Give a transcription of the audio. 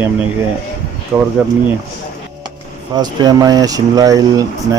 हमने कवर करनी है। फर्स्ट पे हम आए हैं शिमला हिल।